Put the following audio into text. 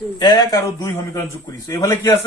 1 আৰু 2 সমীকৰণ যোগ কৰিছো। এইফালে কি আছে?